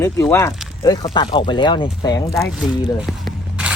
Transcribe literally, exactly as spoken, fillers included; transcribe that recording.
นึกอยู่ว่า เอ้ยเขาตัดออกไปแล้วนี่แสงได้ดีเลย